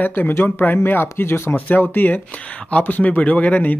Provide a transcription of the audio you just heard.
तो Amazon prime में आपकी जो समस्या होती है, आप उसमें वीडियो वगैरह नहीं।